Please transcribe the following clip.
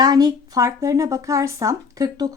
Yani farklarına bakarsam 49.